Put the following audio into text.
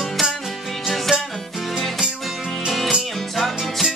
Kind of creatures and I feel you're here with me. I'm talking to.